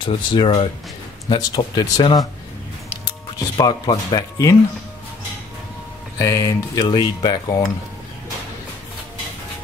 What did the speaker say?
So that's zero. And that's top dead center. Put your spark plug back in and your lead back on.